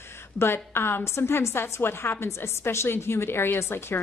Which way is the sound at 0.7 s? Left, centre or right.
Left.